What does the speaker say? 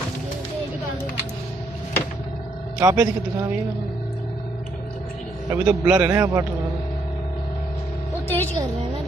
कहाँ पे दिखाना भैया? अभी तो ब्लर है ना यहाँ पर। वो तेज कर रहे हैं ना।